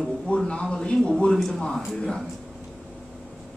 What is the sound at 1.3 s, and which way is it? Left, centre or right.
Speech, centre.